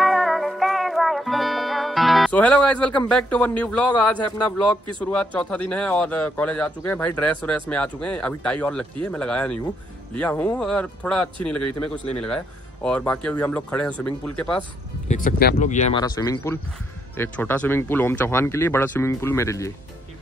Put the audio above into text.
So hello guys, welcome back to one new vlog. आज है अपना व्लॉग की शुरुआत, चौथा दिन है और कॉलेज आ चुके हैं भाई। ड्रेस व्रेस में आ चुके हैं। अभी टाई और लगती है, मैं लगाया नहीं हूँ, लिया हूँ और थोड़ा अच्छी नहीं लग रही थी, मैं कुछ नहीं लगाया। और बाकी अभी हम लोग खड़े हैं स्विमिंग पूल के पास, देख सकते हैं आप लोग, ये है हमारा स्विमिंग पूल। एक छोटा स्विमिंग पूल ओम चौहान के लिए, बड़ा स्विमिंग पूल मेरे लिए।